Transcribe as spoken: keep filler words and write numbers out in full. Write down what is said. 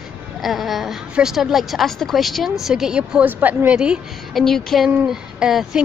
Uh, first, I'd like to ask the question, so get your pause button ready and you can uh, think.